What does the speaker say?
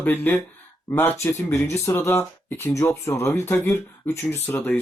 Belli. Mert Çetin birinci sırada, ikinci opsiyon Ravil Tagir, üçüncü sırada.